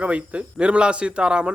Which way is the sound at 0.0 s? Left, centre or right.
Right.